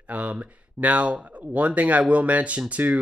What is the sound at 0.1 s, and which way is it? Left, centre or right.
Speech, right.